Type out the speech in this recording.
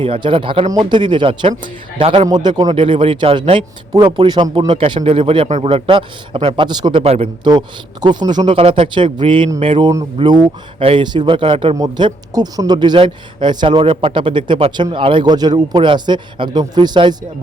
আর যারা ঢাকার মধ্যে দিতে চাচ্ছেন, ঢাকার মধ্যে কোনো ডেলিভারি চার্জ নেই, পুরোপুরি সম্পূর্ণ cash on delivery আপনার প্রোডাক্টটা আপনার পারচেস করতে পারবেন। তো খুব সুন্দর সুন্দর কালার থাকছে, green, maroon, blue, এই সিলভার কালারটার মধ্যে খুব সুন্দর ডিজাইন। সালোয়ারের পাটটা আপনি দেখতে পাচ্ছেন 2.5 গজের উপরে আছে, একদম ফ্রি সাইজ।